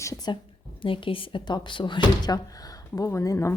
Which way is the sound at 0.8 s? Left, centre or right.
Left.